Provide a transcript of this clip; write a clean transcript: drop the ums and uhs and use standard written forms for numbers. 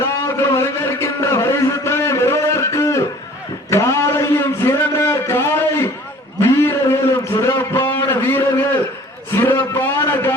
வழங்க இருக்கின்ற பரிசுத்தனை பெறுவதற்கு காலையும் சிறந்த காலை, வீரர்களும் சிறப்பான வீரர்கள், சிறப்பான.